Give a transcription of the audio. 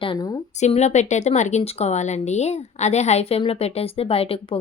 సిమ్లో పెట్టి అయితే మరిగించుకోవాలండి. అదే హై ఫ్లేమ్లో పెట్టేస్తే బయటకు.